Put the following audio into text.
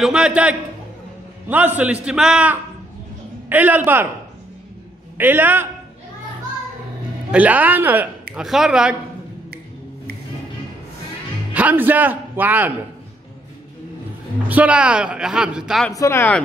معلوماتك نص الاستماع إلى البر. إلى الآن أخرج حمزة وعامر. بسرعة يا حمزة، تعال بسرعة يا عامر.